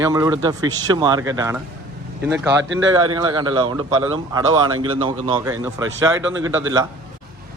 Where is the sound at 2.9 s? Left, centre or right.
Centre.